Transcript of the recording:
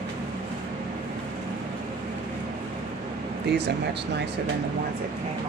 These are much nicer than the ones that came